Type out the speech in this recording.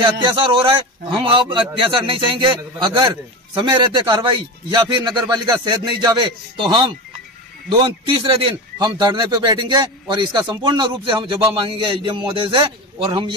अत्याचार हो रहा है, हम अब अत्याचार नहीं सहेंगे। अगर समय रहते कार्रवाई या फिर नगर पालिका सेध नहीं जावे तो हम दो तीसरे दिन हम धरने पे बैठेंगे और इसका संपूर्ण रूप से हम जवाब मांगेंगे एसडीएम महोदय से। और हम।